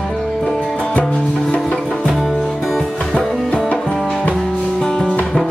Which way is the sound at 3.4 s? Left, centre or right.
Left.